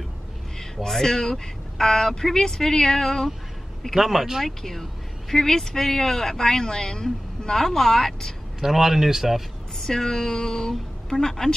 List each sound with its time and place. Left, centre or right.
0.8 s speech: centre
3.9 s speech: centre
5.3 s speech: centre
8.5 s speech: centre
9.8 s female singing: centre
11.1 s speech: centre